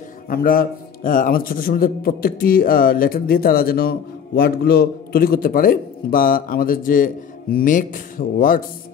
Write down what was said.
আমরা আমাদের ছোটো ছোটদের প্রত্যেকটি লেটার দিয়ে তারা যেন ওয়ার্ডগুলো তৈরি করতে পারে বা আমাদের যে মেক ওয়ার্ডস।